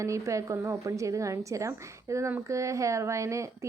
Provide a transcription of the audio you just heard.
ഈ പാക്ക് ഒന്ന് ഓപ്പൺ ചെയ്ത് കാണിച്ചു തരാം. ഇത് നമുക്ക് ഹെയർ വൈന്.